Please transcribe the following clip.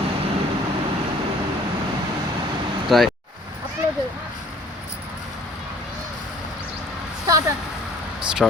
Right. Upload. Start. Start.